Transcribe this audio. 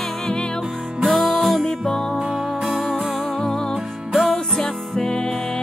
Nome bom, doce a fé.